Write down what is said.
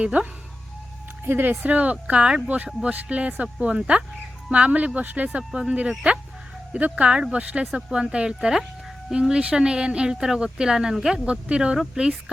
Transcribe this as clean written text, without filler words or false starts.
ಇದ್ರ ಹೆಸರು ಕಾಡು ಬೊಸ್ಲೆ ಸೊಪ್ಪು ಅಂತ. ಮಾಮೂಲಿ ಬೊಸ್ಲೆ ಸೊಪ್ಪು ಒಂದಿರುತ್ತೆ, ಇದು ಕಾಡು ಬೊಸ್ಲೆ ಸೊಪ್ಪು ಅಂತ ಹೇಳ್ತಾರೆ. ಇಂಗ್ಲೀಷನ್ನು ಏನು ಹೇಳ್ತಾರೋ ಗೊತ್ತಿಲ್ಲ ನನಗೆ, ಗೊತ್ತಿರೋರು ಪ್ಲೀಸ್.